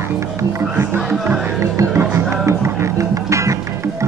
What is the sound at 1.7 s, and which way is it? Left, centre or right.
Music, right.